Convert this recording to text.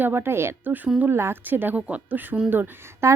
জবাটা এত সুন্দর লাগছে, দেখো কত সুন্দর। তার।